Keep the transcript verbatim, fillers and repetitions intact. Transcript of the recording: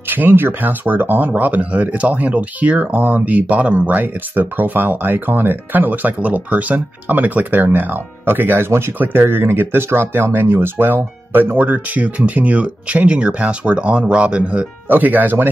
Change your password on Robinhood. It's all handled here on the bottom right. It's the profile icon. It kind of looks like a little person. I'm gonna click there now. Okay guys, once you click there, you're gonna get this drop down menu as well. But in order to continue changing your password on Robinhood, okay guys, I went